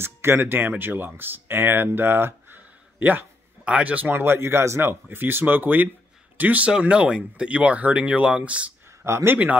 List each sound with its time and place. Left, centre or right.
0.0 s speech: right; by 8.6 s centre
9.0 s speech: right